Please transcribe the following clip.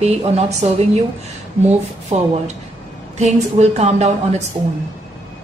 Or not serving you, move forward. Things will calm down on its own.